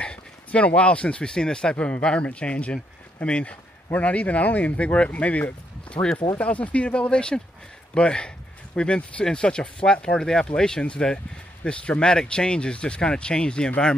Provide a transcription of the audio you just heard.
It's been a while since we've seen this type of environment change, and I mean, we're not even, I don't even think we're at maybe 3,000 or 4,000 feet of elevation, but we've been in such a flat part of the Appalachians that this dramatic change has just kind of changed the environment.